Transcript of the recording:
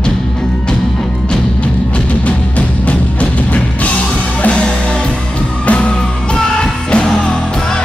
(no speech)